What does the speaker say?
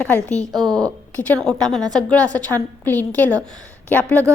खालती किचन ओटा म्हणा, सगळं असं छान क्लीन केलं की आपलं घर.